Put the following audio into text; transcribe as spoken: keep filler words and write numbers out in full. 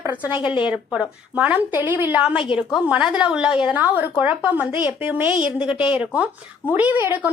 பிரச்சனைகள் ஏற்படும். மனம் தெளிவில்லாமல் இருக்கும். மனதில் உள்ள எதனா ஒரு குழப்பம் வந்து எப்பயுமே இருந்துக்கிட்டே இருக்கும். முடிவு எடுக்கணும்.